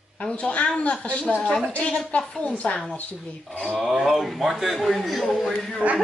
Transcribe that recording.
Hij moet wel aangesloten. Hij moet tegen het plafond aan, alstublieft. Oh, Martin.